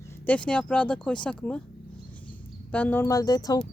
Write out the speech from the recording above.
Defne yaprağı da koysak mı? Ben normalde tavuk